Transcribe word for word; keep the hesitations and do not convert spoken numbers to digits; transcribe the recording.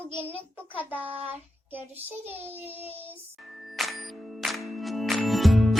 Bugünlük bu kadar. Görüşürüz.